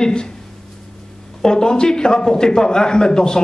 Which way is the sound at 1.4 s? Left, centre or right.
Left.